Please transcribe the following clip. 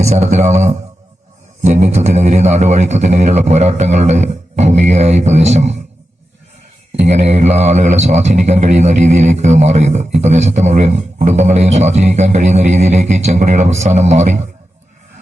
അടിസ്ഥാനത്തിലാണ് ജന്മിത്വത്തിനെതിരെ, നാടുവാഴിത്വത്തിനെതിരെയുള്ള പോരാട്ടങ്ങളുടെ ഭൂമികയായി പ്രദേശം ഇങ്ങനെയുള്ള ആളുകളെ സ്വാധീനിക്കാൻ കഴിയുന്ന രീതിയിലേക്ക് മാറിയത്. ഈ പ്രദേശത്തെ മുഴുവൻ കുടുംബങ്ങളെയും സ്വാധീനിക്കാൻ കഴിയുന്ന രീതിയിലേക്ക് ഈ ചെങ്കൊടിയുടെ പ്രസ്ഥാനം മാറി.